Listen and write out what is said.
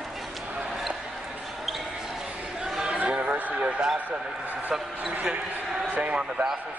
University of Vassar making some substitutions. Same on the Vassar.